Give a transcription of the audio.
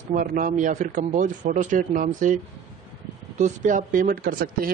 कुमार नाम या फिर कंबोज फोटोस्टेट नाम से, तो उस पर आप पेमेंट कर सकते हैं।